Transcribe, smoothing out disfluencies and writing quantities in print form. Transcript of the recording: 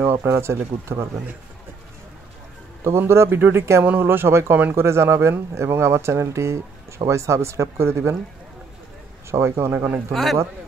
আপনারা চাইলে ঘুরতে পারবেন। তো বন্ধুরা, ভিডিওটি কেমন হলো সবাই কমেন্ট করে জানাবেন এবং আমার চ্যানেলটি সবাই সাবস্ক্রাইব করে দিবেন। সবাইকে অনেক অনেক ধন্যবাদ।